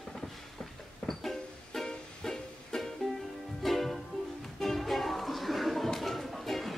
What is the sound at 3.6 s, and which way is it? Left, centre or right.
Ukulele, centre.